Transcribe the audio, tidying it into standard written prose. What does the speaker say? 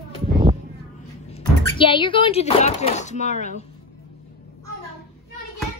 Yeah, you're going to the doctor's tomorrow. Oh no, not again.